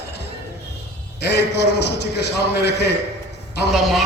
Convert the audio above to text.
এই কর্মসূচিকে সামনে রেখে আমরা।